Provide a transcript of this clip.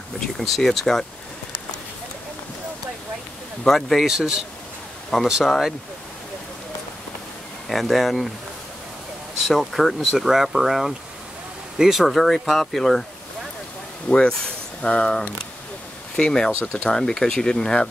But you can see it's got bud vases on the side, and then silk curtains that wrap around. These were very popular with females at the time because you didn't have